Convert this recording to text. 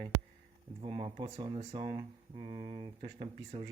Dwoma, po co one są? Ktoś tam pisał, że